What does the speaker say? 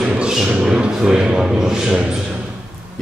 Potrzebują Twojego miłosierdzia.